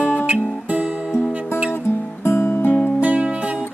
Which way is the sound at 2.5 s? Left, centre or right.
Left.